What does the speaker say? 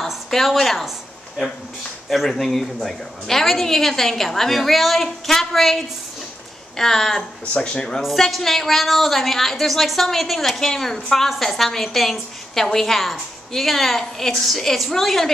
Else? Bill, what else? Everything you can think of. I mean, Everything you can think of. I mean, really, cap rates, Section 8 rentals. Section 8 rentals. I mean, there's like so many things I can't even process how many things that we have. It's really going to be.